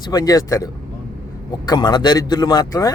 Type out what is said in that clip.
పనిచేస్తాడు. ఒక్క మన దరిద్రులు మాత్రమే.